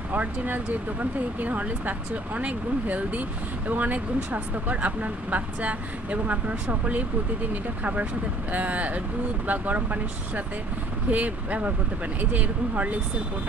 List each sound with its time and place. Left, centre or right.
0.1 s speech: right